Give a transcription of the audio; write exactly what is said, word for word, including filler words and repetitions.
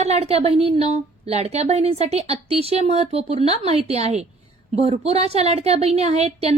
लाडक्या बहिणींनो, लाडक्या बहिणींसाठी अतिशय महत्त्वपूर्ण माहिती आहे. भरपूर अशा लाडक्या बहिणी आहेत, त्यांना.